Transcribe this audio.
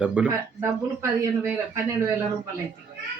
డబ్బులు? డబ్బులు 15,000, 12,000 రూపాయలు అవుతాయి.